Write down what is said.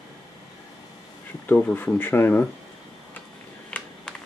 Shipped over from China.